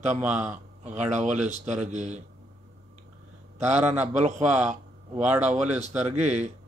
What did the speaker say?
تمه غړولې سترګې، تا رانه بلخوا واړولې سترګې.